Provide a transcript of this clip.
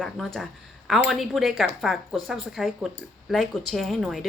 รักเนาะจ้ะเอาอันนี้ผู้ใดก็ฝากกด Subscribe กดไลค์กดแชร์ให้หน่อยเด้อ